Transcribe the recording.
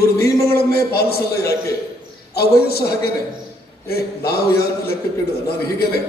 ಇವರು ನಿಯಮಗಳನ್ನೇ ಪಾಲಿಸಲ್ಲ ಯಾಕೆ? ಆ ವಯಸ್ಸು ಹಾಗೇನೆ. ನಾವು ಯಾರನ್ನ ಲೆಕ್ಕಕ್ಕಿಡೋದು, ನಾನು ಹೀಗೇನೆ.